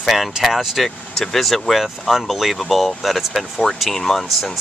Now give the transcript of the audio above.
Fantastic to visit with. Unbelievable that it's been 14 months since